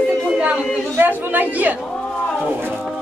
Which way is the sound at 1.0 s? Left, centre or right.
Right.